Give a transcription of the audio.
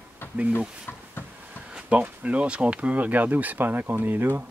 Bingo. Bon, là, ce qu'on peut regarder aussi pendant qu'on est là,